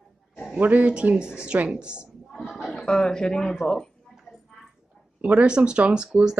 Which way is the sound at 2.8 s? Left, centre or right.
Centre.